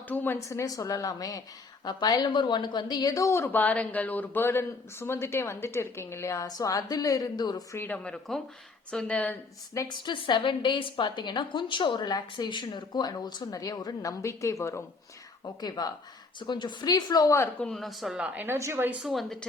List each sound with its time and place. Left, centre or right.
0.1 s speech: left
0.4 s a woman's voice: left
1.8 s speech: left
6.5 s a woman's voice: left
7.9 s speech: centre
9.9 s a woman's voice: left
13.5 s a woman's voice: left
15.4 s speech: left
16.4 s speech: left
17.6 s speech: centre
18.3 s a woman's voice: right
19.0 s speech: centre